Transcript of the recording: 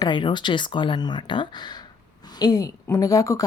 Dry roast చేసుకోవాలన్నమాట. ఈ మునగాకు.